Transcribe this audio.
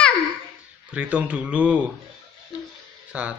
Berhitung dulu. 1.